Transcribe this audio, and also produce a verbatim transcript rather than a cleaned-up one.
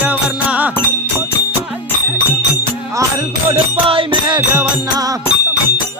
வர்ணா அருள் கொடுப்பாய் மேகவண்ணா.